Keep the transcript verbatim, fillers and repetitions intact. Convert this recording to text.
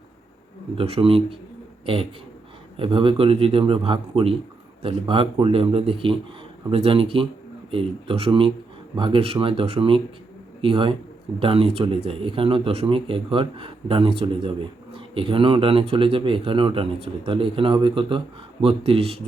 দশমিক এক। এভাবে করে যদি আমরা ভাগ করি, তাহলে ভাগ করলে আমরা দেখি, আমরা জানি কি, এই দশমিক ভাগের সময় দশমিক কি হয়? ডানে চলে যায়। এখানেও দশমিক এক ঘর ডানে চলে যাবে, এখানেও ডানে চলে যাবে, এখানেও ডানে চলে। তাহলে এখানে হবে কত? বত্রিশ।